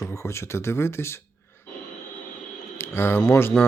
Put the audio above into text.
Ви хочете дивитись. Можна.